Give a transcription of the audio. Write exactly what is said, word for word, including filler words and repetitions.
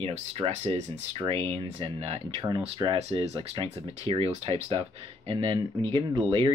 you know, stresses and strains and uh, internal stresses, like strength of materials type stuff. And then when you get into the later